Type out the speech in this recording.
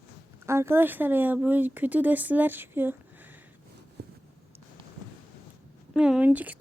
Arkadaşlar ya, böyle kötü desteler çıkıyor. Bilmiyorum, önceki.